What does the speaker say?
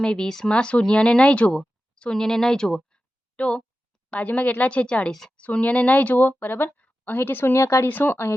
20માં શૂન્યને નહીં જુઓ, શૂન્યને નહીં જુઓ તો બાજુમાં કેટલા છે? 40. શૂન્યને નહીં જુઓ, બરાબર? અહીંથી શૂન્ય કાઢીશું, અહીં.